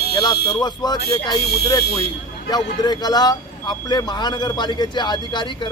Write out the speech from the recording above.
याला सर्वस्व जे काही उद्रेक होईल त्या उद्रेकाला आपले महानगरपालिकेचे अधिकारी.